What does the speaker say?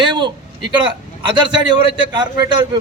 మేము ఇక్కడ other side ఎవరైతే కార్పొరేటర్.